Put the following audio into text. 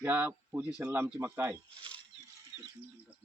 या पोझिशनला आमची मका आहे.